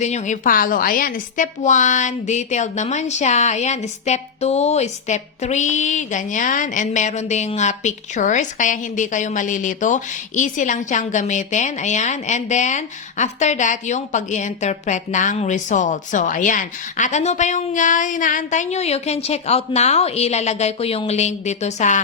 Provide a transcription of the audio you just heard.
Yung i-follow. Ayan, step 1, detailed naman siya. Ayan, step 2, step 3, ganyan. And meron ding pictures, kaya hindi kayo malilito. Easy lang siyang gamitin. Ayan, and then, after that, yung pag-i-interpret ng result. So, ayan. At ano pa yung inaantay nyo? You can check out now. Ilalagay ko yung link dito sa